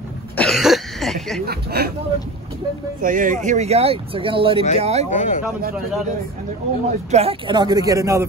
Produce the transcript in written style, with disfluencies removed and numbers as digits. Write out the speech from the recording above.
So yeah, here we go. So we're going to let him go. Coming straight at us. And they're almost back, and I'm going to get another.